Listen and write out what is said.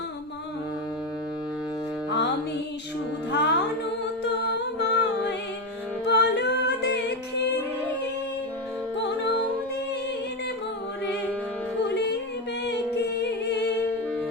আমার। আমি শুধানু তোমায়, বলো দেখি, কোনদিন মোরে ভুলিবে কি?